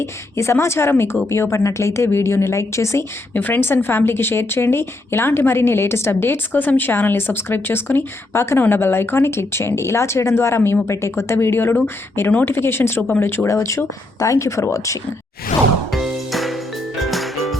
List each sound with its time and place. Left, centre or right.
0.0 s a woman's voice: left
3.3 s a woman's voice: left
12.3 s speech: left
12.5 s a woman's voice: left
13.0 s speech: centre
13.2 s speech: left
15.9 s music: centre